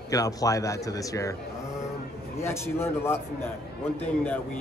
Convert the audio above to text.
Gonna apply that to this year? We actually learned a lot from that. One thing that we